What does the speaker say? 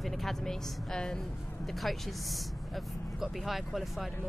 In academies, the coaches have got to be higher qualified and more.